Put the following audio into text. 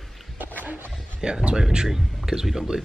Yeah, that's why I have a tree, because we don't believe.